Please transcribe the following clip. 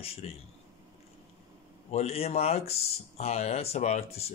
وال E max هاي.